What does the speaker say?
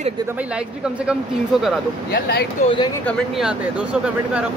रख देता भाई, लाइक भी कम से कम 300 करा दो। यार लाइक तो हो जाएंगे, कमेंट नहीं आते। 200 कमेंट का।